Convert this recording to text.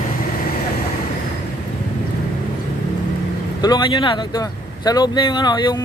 Tulungan nyo na. Sa loob na yung ano, yung